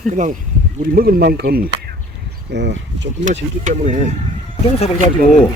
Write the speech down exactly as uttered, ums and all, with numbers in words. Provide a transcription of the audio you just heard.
그냥 우리 먹을 만큼 어, 조금만 심기 때문에 종삽을 가지고.